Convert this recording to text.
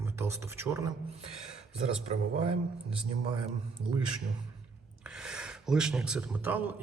Метал став чорним. Зараз промиваємо, знімаємо лишній оксид металу.